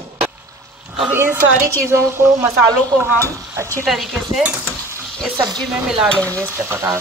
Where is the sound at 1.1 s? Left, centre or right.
Right.